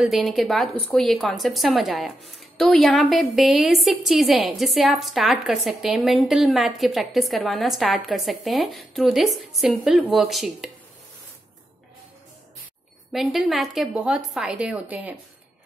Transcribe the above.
देने के बाद उसको ये कॉन्सेप्ट समझ आया। तो यहाँ पे बेसिक चीजें हैं जिससे आप स्टार्ट कर सकते हैं, मेंटल मैथ की प्रैक्टिस करवाना स्टार्ट कर सकते हैं through this simple worksheet. Mental math के बहुत फायदे होते हैं।